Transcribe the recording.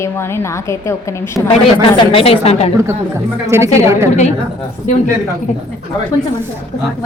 ఏమో అని నాకైతే ఒక్క నిమిషం. బయట చేస్తా అంటాడు, బయట చేస్తా అంటాడు. కుడక కుడక చెలికి. దేవునికి కొంచెం.